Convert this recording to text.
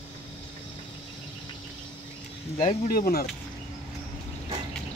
Like video बना रहा।